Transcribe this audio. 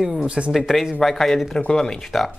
63 e vai cair ali tranquilamente, tá?